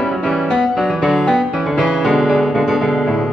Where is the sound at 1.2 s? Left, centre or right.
Right.